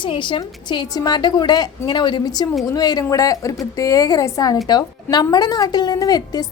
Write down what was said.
ശേഷം ചേച്ചിമാരുടെ കൂടെ ഇങ്ങനെ ഒരുമിച്ച് മൂന്ന് പേരും കൂടെ ഒരു പ്രത്യേക രസമാണ് കേട്ടോ. നമ്മുടെ നാട്ടിൽ നിന്ന് വ്യത്യസ്ത.